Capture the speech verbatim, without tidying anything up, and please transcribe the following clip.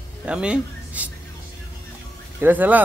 Yami. ¿Quieres helado?